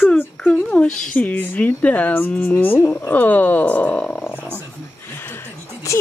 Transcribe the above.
Coucou mon chéri d'amour. Oh.